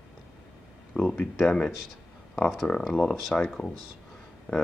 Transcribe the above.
will be damaged after a lot of cycles.